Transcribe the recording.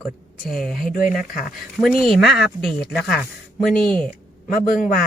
กดแชร์ให้ด้วยนะคะมื้อนี้มาอัปเดตแล้วค่ะมื้อนี้มาเบิ่งว่า